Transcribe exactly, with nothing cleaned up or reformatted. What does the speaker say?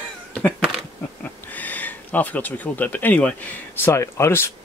I forgot to record that, but anyway, so I just